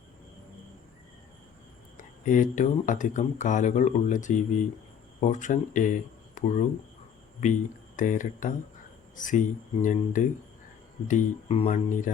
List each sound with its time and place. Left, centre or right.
2.0 s speech: left
7.9 s speech: left